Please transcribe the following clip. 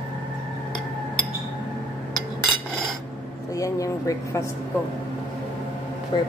So, yan yung breakfast ko.